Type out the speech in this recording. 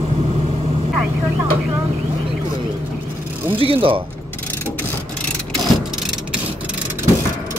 움직인다.